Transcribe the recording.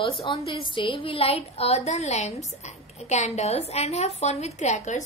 On this day, we light earthen lamps, candles and have fun with crackers.